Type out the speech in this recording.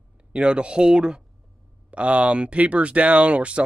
You know, to hold papers down or stuff.